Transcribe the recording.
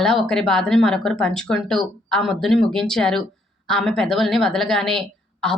అలా ఒకరి బాధని మరొకరు పంచుకుంటూ ఆ ముద్దుని ముగించారు. ఆమె పెదవుల్ని వదలగానే.